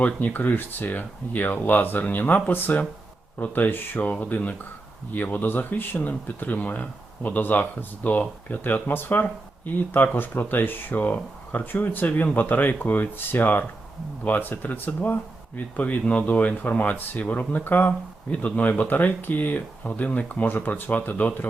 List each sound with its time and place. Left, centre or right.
0.0 s speech: left
3.9 s speech: left
18.3 s speech: left